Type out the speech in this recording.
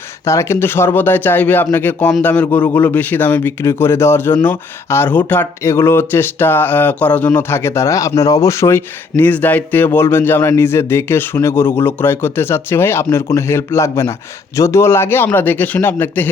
তারা কিন্তু সর্বদাই চাইবে আপনাকে কম দামের গরুগুলো বেশি দামে বিক্রি করে দেওয়ার জন্য, আর হুটহাট এগুলো চেষ্টা করার জন্য থাকে তারা। আপনারা অবশ্যই নিজ দায়িত্বে বলবেন যে আমরা নিজে দেখে শুনে গরুগুলো ক্রয় করতে চাচ্ছি ভাই, আপনার কোনো হেল্প লাগবে না। যদিও লাগে আমরা দেখে শুনে আপনাকে।